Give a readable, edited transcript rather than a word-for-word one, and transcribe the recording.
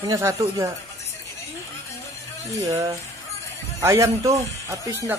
Punya satu aja. Iya. Ayam tu habis ndak.